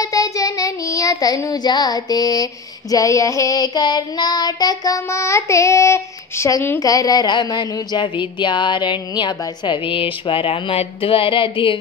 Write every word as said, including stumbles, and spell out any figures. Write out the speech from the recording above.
ಜನನಿಯ ತನುಜಾತೆ ಜಯ ಹೇ ಕರ್ನಾಟಕ ಮಾತೆ. ಶಂಕರ ರಾಮಾನುಜ ವಿದ್ಯಾರಣ್ಯ ಬಸವೇಶ್ವರ ಮಧ್ವರ ದಿವ್ಯ.